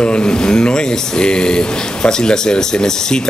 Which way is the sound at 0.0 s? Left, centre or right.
Centre.